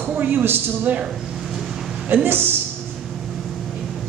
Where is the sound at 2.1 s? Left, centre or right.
Right.